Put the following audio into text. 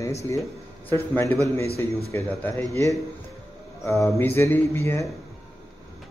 हैं, इसलिए सिर्फ मैंडिबल में इसे यूज़ किया जाता है। ये मीजेली भी है।